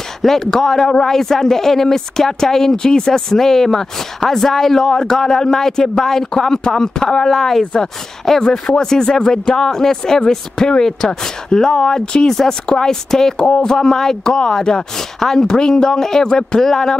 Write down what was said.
Let God arise and the enemy scatter in Jesus' name. As I, Lord God Almighty, bind, cramp and paralyze every forces, every darkness, every spirit. Lord Jesus Christ, take over, my God, and bring down every plan of